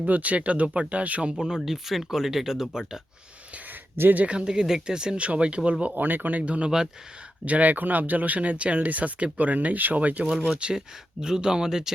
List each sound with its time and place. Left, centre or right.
0.0 s speech: right; by 3.0 s centre
4.1 s speech: right
4.4 s speech: centre
6.0 s speech: right
10.6 s speech: centre